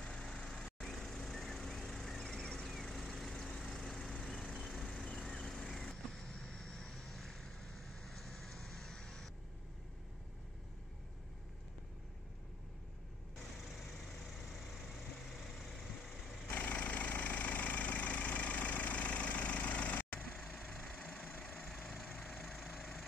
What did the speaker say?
(no speech)